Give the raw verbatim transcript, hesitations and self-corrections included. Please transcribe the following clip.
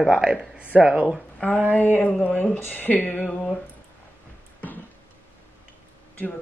Vibe. So I am going to do a